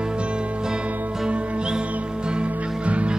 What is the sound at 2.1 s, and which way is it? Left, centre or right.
Music, right.